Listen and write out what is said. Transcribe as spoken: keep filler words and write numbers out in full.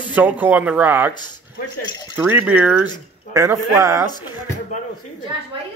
SoCo on the rocks, three beers, and a flask. Josh, why do you